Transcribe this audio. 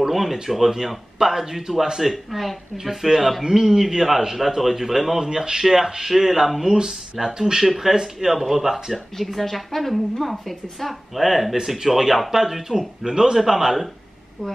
Loin, mais tu reviens pas du tout assez. Ouais, tu fais un mini virage. Là, t'aurais dû vraiment venir chercher la mousse, la toucher presque et hop, repartir. J'exagère pas le mouvement en fait, c'est ça. Ouais, mais c'est que tu regardes pas du tout. Le nose est pas mal. Ouais.